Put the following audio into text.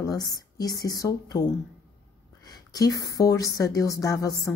E se soltou. Que força Deus dava a São